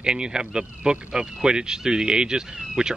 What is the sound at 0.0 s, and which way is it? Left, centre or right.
Speech, right.